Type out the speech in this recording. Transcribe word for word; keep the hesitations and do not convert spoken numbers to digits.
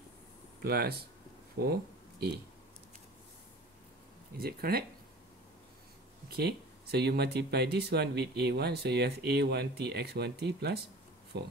Plus four A. Is it correct? Okay, so you multiply this one with A one, so you have A one t x one t plus four.